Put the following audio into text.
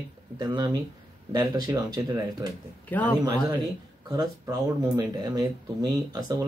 त्यांना आम्ही डायरेक्टरशिप, आमचे ते डायरेक्टर आहेत ते. आणि माझ्यासाठी खरंच प्राऊड मुमेंट आहे. म्हणजे तुम्ही असं बोला.